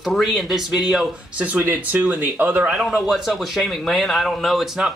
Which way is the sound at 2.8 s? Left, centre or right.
Centre.